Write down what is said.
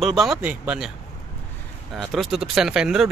Tebel banget nih bannya. Nah, terus tutup sand fender.